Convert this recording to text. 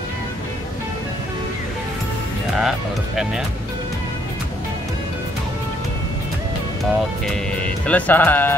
Ya, huruf N-nya. Oke, selesai.